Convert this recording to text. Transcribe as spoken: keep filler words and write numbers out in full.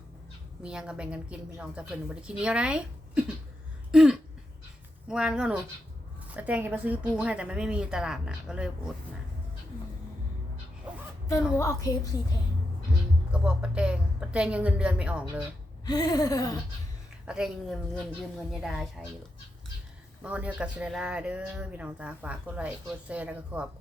มีหยังก็แบ่งกันกินพี่น้องจะเพิ่นบ่ได้ขี้เหนียวไหน เมื่อวานก็หนูป้าแตงจะไปซื้อปูให้แต่มันไม่มีตลาดน่ะ ก็เลยอดนะ แต่หนูเอา เค เอฟ ซี แทน อืมก็บอกป้าแตงป้าแตงยังเงินเดือนไม่ออกเลย ป้าแตงยังเงินเงินยืมเงินยายดาใช้อยู่มาคนเที่ยวกับเซเลล่าเด้อพี่น้องจ้าฝากกดไลค์กดแชร์แล้วก็ขอบ